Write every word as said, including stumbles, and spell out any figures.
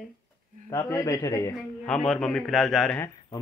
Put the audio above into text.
तो आप यहीं बैठे रहिए, हम और मम्मी फिलहाल जा रहे हैं।